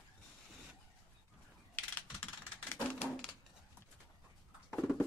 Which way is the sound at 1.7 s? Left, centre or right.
Left.